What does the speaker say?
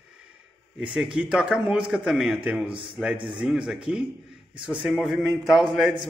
Esse aqui toca música também, ó. Tem os LEDzinhos aqui. E se você movimentar, os LEDs